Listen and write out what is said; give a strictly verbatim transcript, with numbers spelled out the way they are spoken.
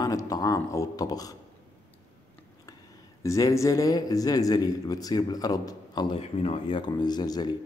الطعام أو الطبخ. زلزلة، الزلزلة اللي بتصير بالأرض، الله يحمينا وإياكم من الزلزلة.